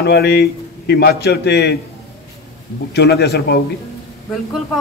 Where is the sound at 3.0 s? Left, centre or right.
Left.